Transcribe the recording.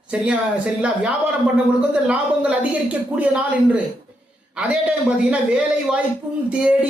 சரிங்களா? வியாபாரம் பண்ணவங்களுக்கு வந்து லாபங்கள் அதிகரிக்கக்கூடிய நாள் இன்று. அதே டைம் பார்த்தீங்கன்னா வேலை வாய்ப்பும் தேடி.